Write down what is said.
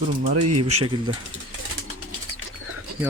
Durumları iyi bu şekilde.